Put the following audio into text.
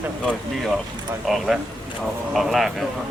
โอ้ยนี่ออกแล้ว ออกรากแล้ว